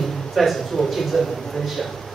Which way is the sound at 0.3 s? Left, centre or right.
Centre.